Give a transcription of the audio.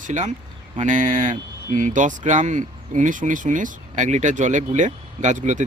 ছিলাম, মানে 10 গ্রাম 19 19 19 1 লিটার জলে গুলে গাছগুলোতে।